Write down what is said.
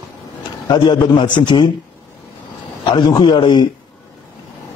Aad iyo aad baad umahadsantihiin. Waxaan idinku yeedhay.